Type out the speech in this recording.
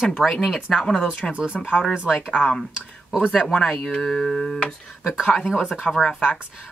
And brightening. It's not one of those translucent powders like, what was that one I used? I think it was the CoverFX.